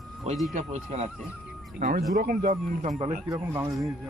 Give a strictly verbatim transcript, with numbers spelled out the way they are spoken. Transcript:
ওই দিকটা পরিষ্কার আছে। আমি দুরকম জাত নিতাম, তাহলে কিরকম দামে জিনিস।